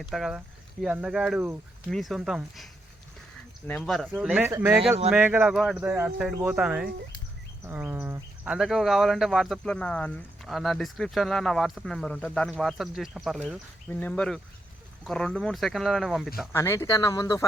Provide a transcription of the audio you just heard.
ఇస్తా కదా. ఈ అందగాడు మీ సొంతం. నెంబర్. మేకలు అగో అటు సైడ్ పోతాను. అందుకే కావాలంటే వాట్సాప్లో నా డిస్క్రిప్షన్లో నా వాట్సాప్ నెంబర్ ఉంటుంది, దానికి వాట్సాప్ చేసినా పర్లేదు. మీ నెంబరు ఒక 2-3 సెకండ్లలోనే పంపిస్తా. అన్నిటికన్నా ముందు.